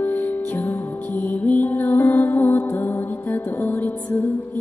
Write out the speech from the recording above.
今日も君のもとにたどり着い。